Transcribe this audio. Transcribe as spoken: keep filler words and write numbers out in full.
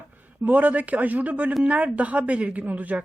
Bu aradaki ajurlu bölümler daha belirgin olacak.